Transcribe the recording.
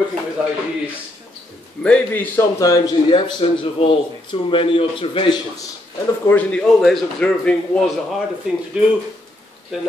Working with ideas, maybe sometimes in the absence of all too many observations. And of course, in the old days, observing was a harder thing to do than